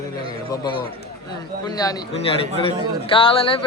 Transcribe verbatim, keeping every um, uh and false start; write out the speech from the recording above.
Kunhani. Kunhani. കാളനെ.